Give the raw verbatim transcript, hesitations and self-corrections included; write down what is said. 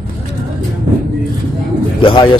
The highest.